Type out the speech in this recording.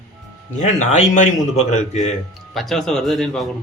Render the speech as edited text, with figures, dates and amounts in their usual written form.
நீ ஏன் நாய் மாதிரி மூந்து பாக்குறதுக்கு? பச்சை வாசம் வருதா இல்லையான்னு பார்க்கணும்.